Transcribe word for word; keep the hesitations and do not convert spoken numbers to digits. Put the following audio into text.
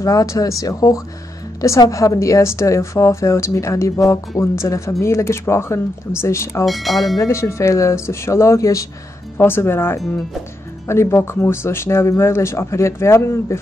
Rate sehr hoch. Deshalb haben die Ärzte im Vorfeld mit Andy Borg und seiner Familie gesprochen, um sich auf alle möglichen Fälle psychologisch vorzubereiten. Andy Borg muss so schnell wie möglich operiert werden.